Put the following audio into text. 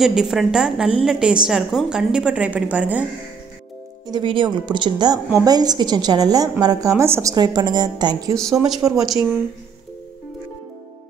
டிஃப்ரெண்ட்டாக நல்ல டேஸ்ட்டாக இருக்கும். கண்டிப்பாக ட்ரை பண்ணி பாருங்கள். இந்த வீடியோ உங்களுக்கு பிடிச்சிருந்தா மொபைல்ஸ் கிச்சன் சேனலில் மறக்காமல் சப்ஸ்கிரைப் பண்ணுங்கள். Thank you so much for வாட்சிங்.